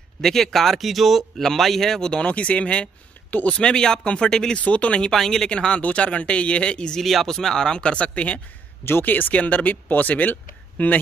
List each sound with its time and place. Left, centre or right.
0.2 s speech: centre
2.2 s speech: left
4.6 s speech: left
5.0 s speech: centre
7.0 s speech: centre; by 8.4 s left
9.0 s speech: left
9.4 s speech: left